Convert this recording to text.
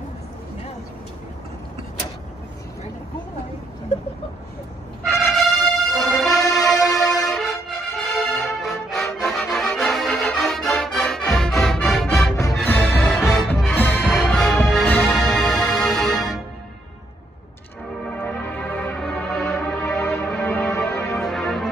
Yeah.